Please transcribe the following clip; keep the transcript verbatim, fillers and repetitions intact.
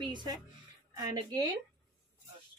Piece है। And again.